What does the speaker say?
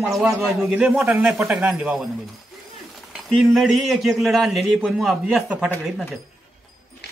मला वाजवाय दोघे लय मोठा नाही फटाकडे आणली बाबांना, म्हणजे तीन लढी एक एक लढ आणलेली, पण मग जास्त फटाकडे आहेत ना त्यात.